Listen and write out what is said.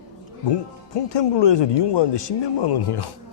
퐁텐블로에서 리옹 가는데 10몇만 원이에요.